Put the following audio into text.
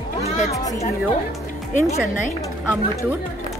The head CEO in Chennai, Ambattur.